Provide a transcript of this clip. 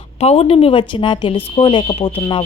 పౌర్ణమి వచ్చినా తెలుసుకోలేకపోతున్నావు.